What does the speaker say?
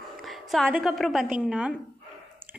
so அதுக்கப்புறம் பார்த்திங்கன்னா